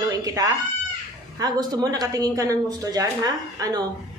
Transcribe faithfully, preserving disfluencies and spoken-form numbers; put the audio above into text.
Paluin kita? Ha? Gusto mo nakatingin ka ng gusto dyan, ha? Ano?